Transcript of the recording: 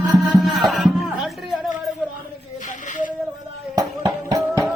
తండ్రి అనే వరకు రామునికి తండ్రి పేరు తెలవదా?